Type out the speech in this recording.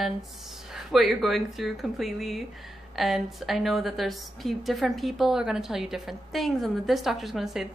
What you're going through completely. And I know that there's different people are going to tell you different things, and that this doctor's going to say